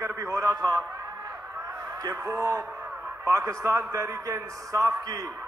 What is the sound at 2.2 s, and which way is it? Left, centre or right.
A man's voice, right.